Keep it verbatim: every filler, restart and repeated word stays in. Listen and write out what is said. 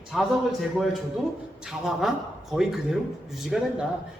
자석을 제거해줘도 자화가 거의 그대로 유지가 된다.